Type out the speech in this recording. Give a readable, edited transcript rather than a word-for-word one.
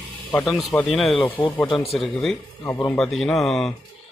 Buttons பார்த்தீங்கன்னா இதில் 4 buttons இருக்குது. அப்புறம் பார்த்தீங்கன்னா